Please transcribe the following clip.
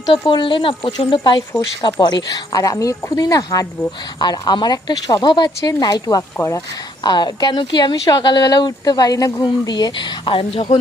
জুতো পরলে না প্রচণ্ড পায়ে ফোসকা পড়ে। আর আমি এক্ষুনি না হাঁটবো। আর আমার একটা স্বভাব আছে নাইট ওয়াক করা। আর কেন কি আমি সকালবেলা উঠতে পারি না ঘুম দিয়ে। আর আমি যখন